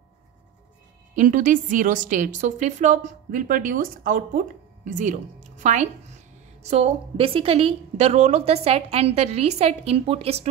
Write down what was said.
Into this 0 state. So flip-flop will produce output 0. Fine. So basically the role of the set and the reset input is to